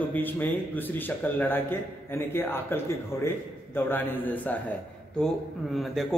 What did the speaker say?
तो बीच में ही दूसरी शक्ल लड़ा के, यानी कि अकल के घोड़े दौड़ाने जैसा है। तो देखो।